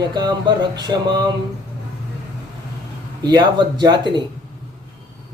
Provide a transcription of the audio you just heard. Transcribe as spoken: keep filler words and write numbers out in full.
కన్యకాంబ రక్ష మాం. యావత్ జాతిని.